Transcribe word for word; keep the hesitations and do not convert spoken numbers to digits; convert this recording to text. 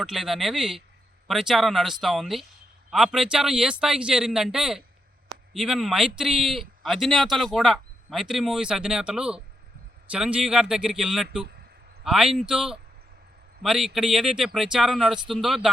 అనేది ప్రచారం నడుస్తూ ఉంది. ఆ ప్రచారం ఏ స్థాయికి చేరిందంటే ఈవెన్ మైత్రి అధినేతలు కూడా, మైత్రి మూవీస్ అధినేతలు చిరంజీవి గారి దగ్గరికి వెళ్ళినట్టు, ఆయనతో మరి ఇక్కడ ఏదైతే ప్రచారం నడుస్తుందో దా.